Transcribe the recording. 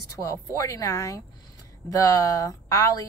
$12.49. The Ollie